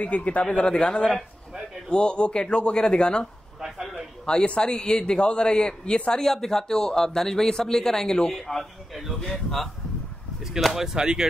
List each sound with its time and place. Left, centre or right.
0.0 s speech: left
3.6 s a sound: centre
4.3 s a man's voice: centre
10.6 s speech: centre